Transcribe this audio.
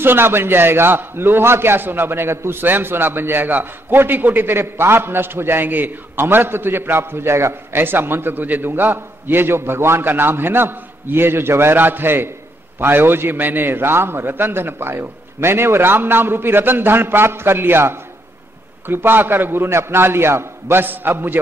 सोना बन जाएगा, लोहा क्या सोना बनेगा, तू स्वयं सोना बन जाएगा। कोटि कोटि तेरे पाप नष्ट हो जाएंगे, अमरत्व तुझे प्राप्त हो जाएगा। ऐसा मंत्र तुझे दूंगा। ये जो भगवान का नाम है ना, ये जो जवाहरात है, पायो जी मैंने राम रतन धन पायो, मैंने वो राम नाम रूपी रतन धन प्राप्त कर लिया, कृपा कर गुरु ने अपना लिया, बस अब मुझे।